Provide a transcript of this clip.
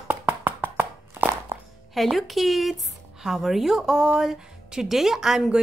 Hello kids, how are you all? Today I'm going